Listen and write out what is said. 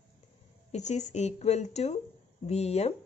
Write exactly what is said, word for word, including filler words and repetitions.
which is equal to V M.